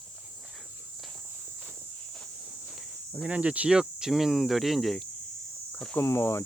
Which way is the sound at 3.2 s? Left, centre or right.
Centre.